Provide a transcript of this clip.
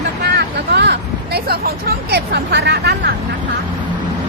มากๆ แล้วก็ในส่วนของช่องเก็บสัมภาระด้านหลังนะคะ